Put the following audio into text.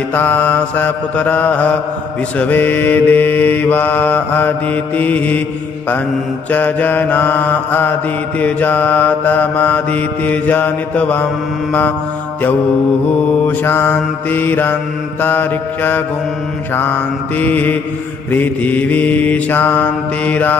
पिता स पुत्रः विश्वे देवा अदितिः पञ्चजना अदितिर्जातमदितिर्जनित्वं द्यौः शान्तिरन्तरिक्षगुं शान्तिः पृथिवी शान्तिरा।